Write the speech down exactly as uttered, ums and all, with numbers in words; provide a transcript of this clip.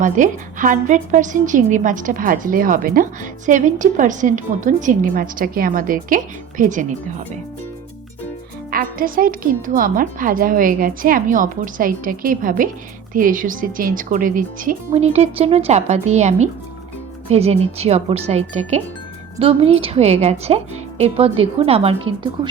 আমাদের hundred percent চিংড়ি মাছটা ভাজলে হবে না, সেভেন্টি পারসেন্ট মতন চিংড়ি মাছটাকে আমাদেরকে ভেজে নিতে হবে। একটা সাইড কিন্তু আমার ভাজা হয়ে গেছে, আমি অপর সাইডটাকে এভাবে ধীরে সুস্থে চেঞ্জ করে দিচ্ছি। মিনিটের জন্য চাপা দিয়ে আমি ভেজে নিচ্ছি অপর সাইডটাকে। দু মিনিট হয়ে গেছে। এরপর দেখুন আমার কিন্তু খুব